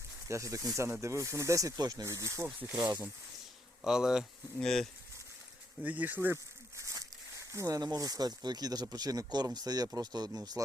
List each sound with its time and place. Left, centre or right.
0.3 s speech: right
2.0 s speech: right
3.8 s speech: centre
4.5 s bee: centre
5.8 s snake: centre; by 7.8 s right
7.8 s speech: right